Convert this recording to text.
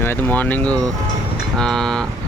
మేమైతే మార్నింగ్.